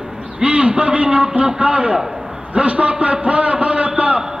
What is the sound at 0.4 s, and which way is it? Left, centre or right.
A man's voice, right.